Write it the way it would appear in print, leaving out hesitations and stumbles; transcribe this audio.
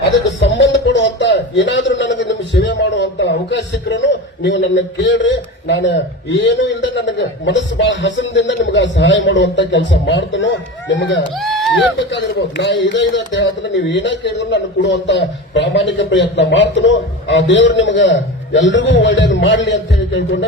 ಅದಕ್ಕೆ ಸಂಬಂಧ ಪಡುವಂತ ಏನಾದ್ರೂ ನನಗೆ ನಿಮ್ ಸೇವೆ ಮಾಡುವಂತ ಅವಕಾಶ ಸಿಕ್ಕರೂ ನೀವು ನನ್ನ ಕೇಳ್ರಿ. ನಾನು ಏನೂ ಇಲ್ಲದೆ ನನಗೆ ಮನಸ್ಸು ಬಹಳ ಹಸನದಿಂದ ನಿಮ್ಗೆ ಸಹಾಯ ಮಾಡುವಂತ ಕೆಲಸ ಮಾಡ್ತೇನೋ. ನಿಮ್ಗ ಏನ್ ಬೇಕಾಗಿರ್ಬೋದು, ನಾ ಇದೆ ಇದೆ ಅಂತ ಹೇಳ್ತಾರೆ, ನೀವು ಏನೇ ಕೇಳಿದ್ರು ನಾನು ಕೊಡುವಂತ ಪ್ರಾಮಾಣಿಕ ಪ್ರಯತ್ನ ಮಾಡ್ತೇನೋ. ಆ ದೇವರು ನಿಮ್ಗ ಎಲ್ರಿಗೂ ಒಳ್ಳೇದು ಮಾಡ್ಲಿ ಅಂತ ಹೇಳಿ ಕೇಳ್ಕೊಂಡೆ.